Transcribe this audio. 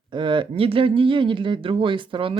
Ні для однієї, ні для другої сторони.